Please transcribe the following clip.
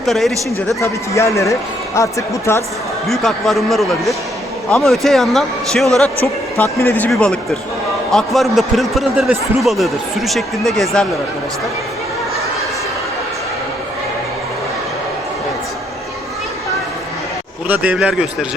Erişince de tabii ki yerlere artık bu tarz büyük akvaryumlar olabilir. Ama öte yandan şey olarak çok tatmin edici bir balıktır. Akvaryumda pırıl pırıldır ve sürü balığıdır. Sürü şeklinde gezerler arkadaşlar. Evet. Burada devler göstereceğim.